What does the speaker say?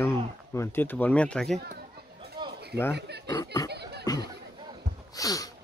Un momentito por mientras aquí. Va.